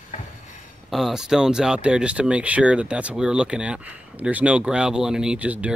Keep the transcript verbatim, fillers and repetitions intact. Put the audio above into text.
uh, stones out there just to make sure that that's what we were looking at. There's no gravel underneath, just dirt.